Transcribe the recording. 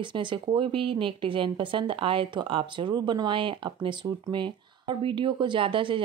इसमें से कोई भी नेक डिज़ाइन पसंद आए तो आप ज़रूर बनवाएं अपने सूट में और वीडियो को ज़्यादा से।